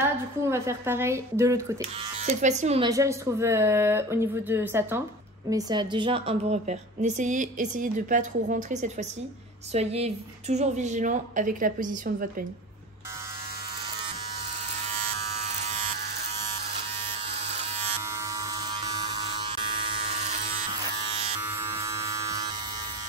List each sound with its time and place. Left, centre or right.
0.4 s speech: centre
2.2 s a woman's voice: right
18.5 s electric shaver: centre
21.5 s electric shaver: centre